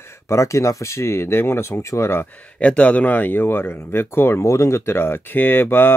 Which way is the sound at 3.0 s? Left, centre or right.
Left.